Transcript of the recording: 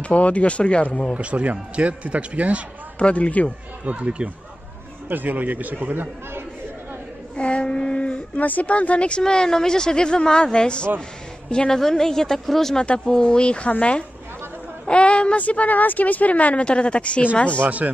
Από την Καστοριά έρχομαι εγώ. Καστοριά. Και τι τάξη πηγαίνεις; Πρώτη λυκείου. Πρώτη λυκείου. Πες δύο λόγια και εσύ, κοπέλα. Μας είπαν θα ανοίξουμε νομίζω σε 2 εβδομάδες για να δουν για τα κρούσματα που είχαμε. Μας είπαν εμάς και εμείς περιμένουμε τώρα τα ταξί μας. Εσύ φοβάσαι;